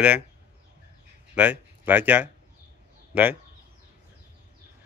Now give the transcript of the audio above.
Đen. Đấy, lại chơi. Đấy.